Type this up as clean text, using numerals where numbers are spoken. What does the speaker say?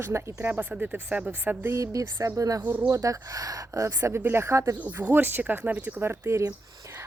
І треба садити в себе в садибі, в себе на городах, в себе біля хати, в горщиках, навіть у квартирі.